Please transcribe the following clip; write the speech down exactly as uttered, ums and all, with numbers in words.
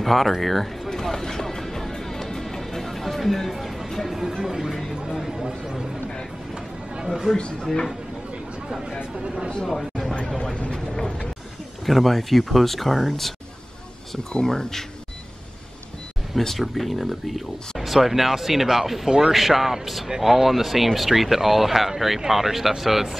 Potter here. Gotta buy a few postcards, some cool merch. Mister Bean and the Beatles. So I've now seen about four shops all on the same street that all have Harry Potter stuff, so it's